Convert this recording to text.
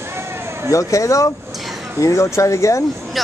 You okay though? You gonna go try it again? No.